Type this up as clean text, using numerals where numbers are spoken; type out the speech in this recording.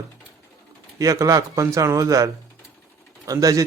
1,95,000 અંદાજિત.